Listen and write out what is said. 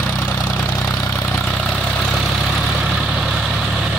(no speech)